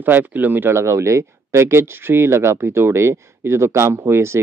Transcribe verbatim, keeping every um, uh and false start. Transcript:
Five kilometer laga hoile package three laga bhitor te etu toh kam hoi ase.